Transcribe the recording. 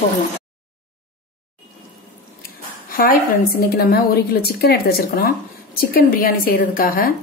போகலாம். Hi friends, இன்னைக்கு நம்ம 1 கிலோ சிக்கன் எடுத்து வச்சிருக்கிறோம். சிக்கன் பிரியாணி செய்யறதுக்காக.